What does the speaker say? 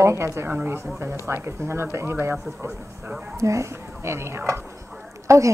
Everybody has their own reasons, and it's like it's none of anybody else's business. So. Right. Anyhow. Okay.